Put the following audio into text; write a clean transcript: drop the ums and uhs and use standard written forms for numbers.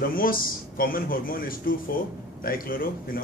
The most common hormone is 2,4-dichlorophenoxyacetic.